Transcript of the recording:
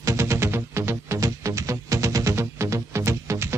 (no speech)